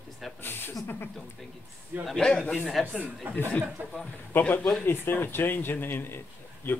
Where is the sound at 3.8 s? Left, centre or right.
Right.